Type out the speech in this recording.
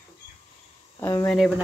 मैंने बना।